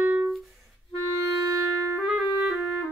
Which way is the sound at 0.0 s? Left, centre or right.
Right.